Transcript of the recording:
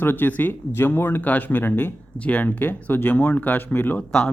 వచ్చేసి జమ్మూ అండ్ కాశ్మీర్ అండి, J&K. So Jammu and కాశ్మీర్లో.